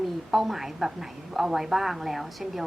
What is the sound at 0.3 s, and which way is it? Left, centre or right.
A woman's voice, centre.